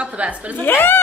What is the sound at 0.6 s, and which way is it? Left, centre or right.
Speech, left.